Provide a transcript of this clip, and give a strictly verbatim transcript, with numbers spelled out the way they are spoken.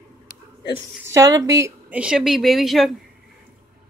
It should be, it should be Baby Shark.